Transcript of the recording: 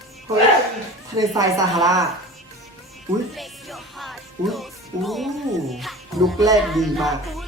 เฮ้ยทะเลทรายซาฮารา อุ้ย อุ้ยอู้ ลุคแรกดีมาก